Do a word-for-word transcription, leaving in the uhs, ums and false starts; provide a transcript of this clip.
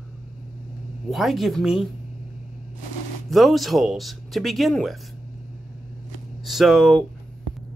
Why give me those holes to begin with? So